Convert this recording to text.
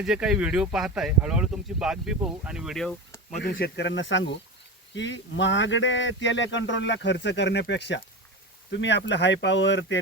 जे काही व्हिडिओ पाहताय, हळूहळू तुमची बाग बी पाहू आणि व्हिडिओमधून शेतकऱ्यांना सांगू की महागडे तेल्या कंट्रोलला खर्च करण्यापेक्षा तुम्ही आपलं हाय पॉवर.